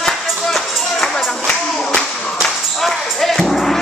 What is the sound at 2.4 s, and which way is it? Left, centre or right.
Music, centre.